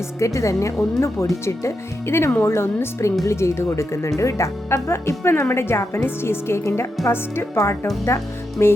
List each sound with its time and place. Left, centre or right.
0.2 s a woman's voice: left